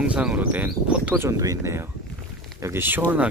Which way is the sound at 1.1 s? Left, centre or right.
Right.